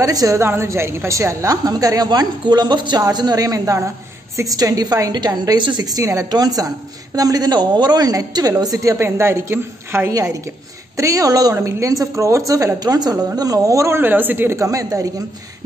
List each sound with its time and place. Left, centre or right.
0.0 s a woman's voice: right
0.4 s a woman's voice: right
1.7 s a woman's voice: right
4.4 s a woman's voice: right
8.9 s a woman's voice: right
10.1 s a woman's voice: right
11.5 s a woman's voice: right
13.4 s speech: right
14.0 s a man's voice: right
14.6 s a woman's voice: right